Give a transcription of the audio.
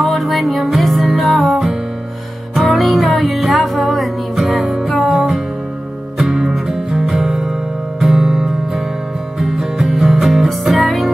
When you're missing all, only know you love her when you let her go. Staring.